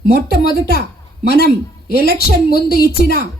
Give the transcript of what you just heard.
మొట్టమొదట మనం ఎలక్షన్ ముందు ఇచ్చిన